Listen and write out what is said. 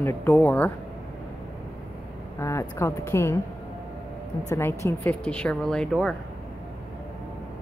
A door. It's called the King. It's a 1950 Chevrolet door.